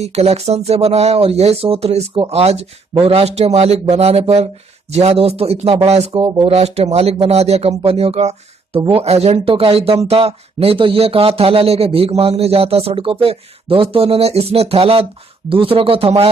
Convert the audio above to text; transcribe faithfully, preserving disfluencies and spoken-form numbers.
Collection से बना है और यही सूत्र इसको आज बहुराष्ट्रीय मालिक बनाने पर, जी हाँ दोस्तों, इतना बड़ा इसको बहुराष्ट्रीय मालिक बना दिया कंपनियों का। तो वो एजेंटों का ही दम था, नहीं तो ये कहाँ थैला लेके भीख मांगने जाता सड़कों पे। दोस्तों इन्होंने इसने थैला दूसरों को थमाया।